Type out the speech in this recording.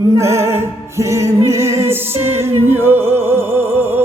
내 힘이시며.